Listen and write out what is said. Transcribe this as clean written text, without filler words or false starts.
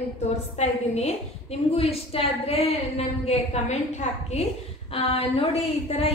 ತೋರಿಸ್ತಾ ಇದ್ದೀನಿ. ನಿಮಗೂ ಇಷ್ಟ ಆದರೆ ನಮಗೆ ಕಮೆಂಟ್ ಹಾಕಿ. ನೋಡಿ, ಈ ಥರ.